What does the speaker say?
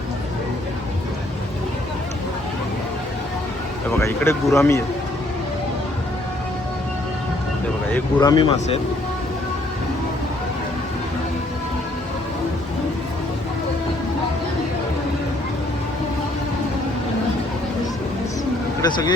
हे बघा, इकडे गुरामी आहेत. हे बघा, हे गुरामी मासे आहेत. इकडे सगळे.